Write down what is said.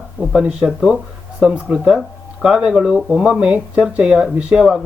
ಉಪನಿಷತ್ತು, ಸಂಸ್ಕೃತ ಕಾವ್ಯಗಳು ಒಮ್ಮೊಮ್ಮೆ ಚರ್ಚೆಯ ವಿಷಯವಾಗುವ.